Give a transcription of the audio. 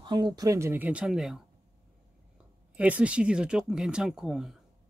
한국프렌즈는 괜찮네요. SCD도 조금 괜찮고.